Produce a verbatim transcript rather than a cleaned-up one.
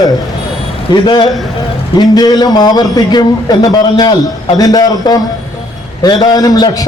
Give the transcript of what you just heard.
ഇത് ഇന്ത്യയിലും ആവർത്തിക്കും എന്ന് പറഞ്ഞാൽ അതിന്റെ അർത്ഥം ഏതാനും ലക്ഷം.